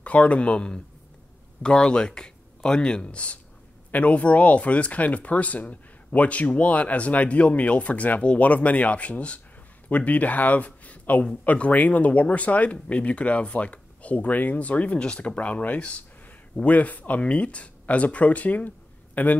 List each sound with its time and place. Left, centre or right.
0.0 s a man's voice: left